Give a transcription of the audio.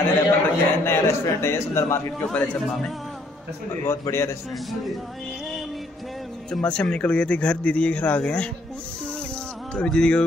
रखे हैं, नया रेस्टोरेंट है ये, सुंदर मार्केट के ऊपर है चंबा में, और बहुत बढ़िया रेस्टोरेंट है। चंबा से हम निकल गए थे घर, दीदी के घर आ गए हैं। तो अभी दीदी को।